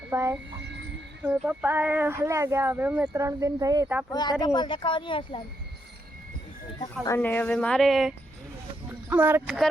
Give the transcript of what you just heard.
ભાઈ, હવે પપ્પા હલ્યા ગયા. હવે અમે ત્રણ બેન ભાઈ તાપણી કરી અને હવે મારે માર્ક.